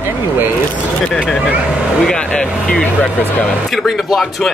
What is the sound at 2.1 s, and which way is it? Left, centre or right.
Speech, centre.